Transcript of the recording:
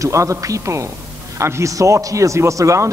To other people. And he thought here, as he was surrounded.